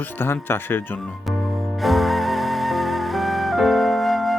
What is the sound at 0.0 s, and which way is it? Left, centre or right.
Speech, left.